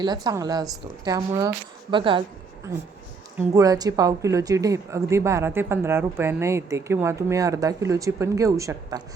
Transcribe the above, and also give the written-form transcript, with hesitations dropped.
चांगला असतो. त्यामुळं बघा, गुळाची पाव किलोची ढेप अगदी 12 ते 15 रुपयांना येते किंवा तुम्ही अर्धा किलोची पण घेऊ शकता.